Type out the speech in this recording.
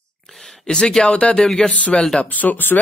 इससे क्या होता है, they will get swelled up. So.